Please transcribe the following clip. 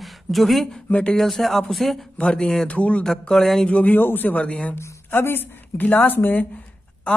जो भी मटेरियल्स है आप उसे भर दिए हैं, धूल धक्कड़ यानी जो भी हो उसे भर दिए हैं। अब इस गिलास में।